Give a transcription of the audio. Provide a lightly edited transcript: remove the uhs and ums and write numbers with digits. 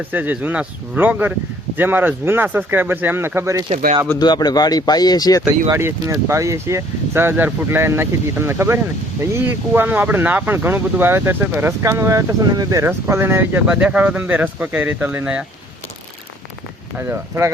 છે જે જૂના વ્લોગર, જે મારા જૂના સબસ્ક્રાઈબર છે એમને ખબર છે ભાઈ, આ બધું આપણે વાડી પાઈએ છીએ તો એ વાડીએથી જ પાઈએ છીએ. 6000 ફૂટ લાઈન નાખી હતી, તમને ખબર છે ને? તો એ કુવાનું આપણે ના પણ ઘણું બધું વાવેતર છે. તો રસકાનું વાવેતર છે ને, અમે બે રસકો લઈને આવી ગયા. બા દેખાડો તમે બે રસકો કઈ રીતે લઈને આવ્યા. હા, જો થોડાક.